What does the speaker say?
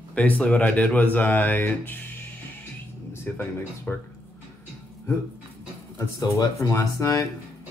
Basically what I did was let me see if I can make this work. That's still wet from last night.